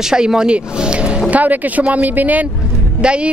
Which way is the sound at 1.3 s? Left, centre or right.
Right.